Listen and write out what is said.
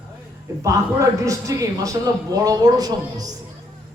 বাঁকুড়া ডিস্ট্রিক্টে মাশাআল্লাহ বড় বড় সব মসজিদ।